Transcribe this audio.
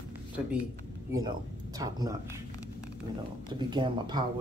To be, you know, top notch, you know, to be gamma powered.